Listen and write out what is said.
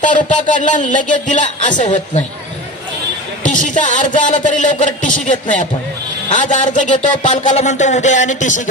रुपया काढला आणि लगेच दिला असं होत नाही. टीसीचा अर्ज आला तरी लवकर टीसी देत नाही आपण. आज अर्ज घेतो, पालकाला म्हणतो उद्या आणि टीसी.